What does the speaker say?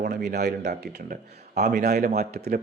മിനായിൽ ഉണ്ടാക്കിയിട്ടുണ്ട്. ആ മിനായിലെ മാറ്റത്തിലെ.